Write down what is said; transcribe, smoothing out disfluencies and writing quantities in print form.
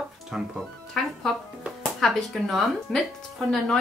Tankpop. Tankpop habe ich genommen. Mit von der